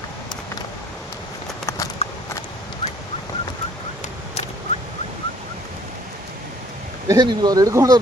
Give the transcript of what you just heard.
ಏ, ನಿಮ್ಗೆ ಅವ್ರು ಹಿಡ್ಕೊಂಡು.